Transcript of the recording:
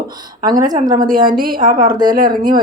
അങ്ങനെ ചന്ദ്രമതി ആൻറ്റി ആ പർദ്ദയിൽ ഇറങ്ങി.